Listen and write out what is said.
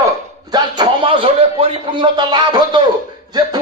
যার 6 মাস হলে পরিপূর্ণতা লাভ হতো, যে।